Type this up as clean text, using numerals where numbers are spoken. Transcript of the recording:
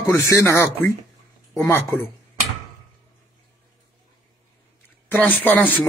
Kolo se naxa kui, wo m'a kolon. Transparence.